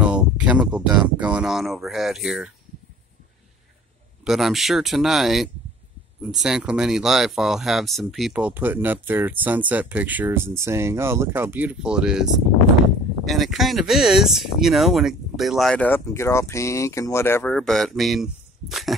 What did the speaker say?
Chemical dump going on overhead here. But I'm sure tonight in San Clemente Life, I'll have some people putting up their sunset pictures and saying, oh, look how beautiful it is. And it kind of is, you know, when they light up and get all pink and whatever. But I mean,